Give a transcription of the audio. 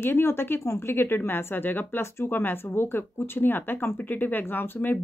ये नहीं होता कि कॉम्प्लिकेटेड मैथ्स आ जाएगा, +2 का मैथ्स, वो कुछ नहीं आता है। कॉम्पिटिटिव एग्जाम्स में।